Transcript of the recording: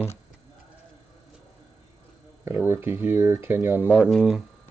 Got a rookie here, Kenyon Martin.